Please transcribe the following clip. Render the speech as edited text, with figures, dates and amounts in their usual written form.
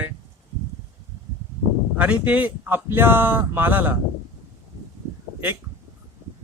आणि ते आपल्या मालाला एक.